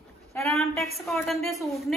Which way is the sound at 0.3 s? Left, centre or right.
Centre.